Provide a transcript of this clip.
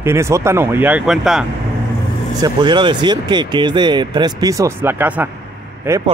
Tiene sótano y ya de cuenta, se pudiera decir que es de 3 pisos la casa.